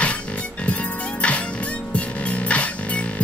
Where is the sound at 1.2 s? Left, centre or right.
Left.